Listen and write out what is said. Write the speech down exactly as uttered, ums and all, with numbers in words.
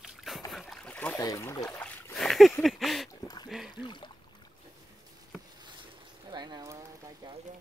Có tiền mới được. Mấy bạn nào tài trợ cho.